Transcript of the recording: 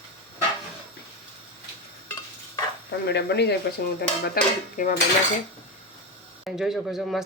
ટમેટા બની જાય પછી હું તમને બતાવું કેવા બન્યા છે. જોઈ શકો છો, મસ્ત.